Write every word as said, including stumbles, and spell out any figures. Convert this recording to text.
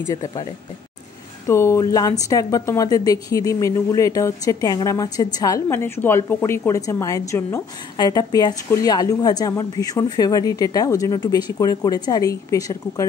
যেতে পারে। তো লাঞ্চটা একবার তোমাদের দেখিয়ে দিই মেনুগুলো। এটা হচ্ছে ট্যাংরা মাছের ঝাল, মানে শুধু অল্প করেই করেছে মায়ের জন্য। আর এটা পেঁয়াজ কলি আলু ভাজা, আমার ভীষণ ফেভারিট এটা, ওই জন্য একটু বেশি করে করেছে। আর এই প্রেশার কুকার।